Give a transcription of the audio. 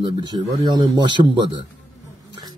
Bir şey var. Yəni maşın budur.